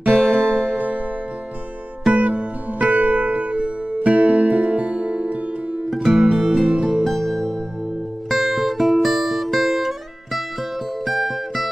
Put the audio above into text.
(no speech)